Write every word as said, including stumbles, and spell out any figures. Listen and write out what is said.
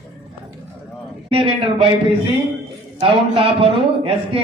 Senior inter BiPC town topper S K.